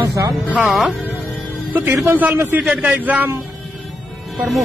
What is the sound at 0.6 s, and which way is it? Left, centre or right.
Speech, centre.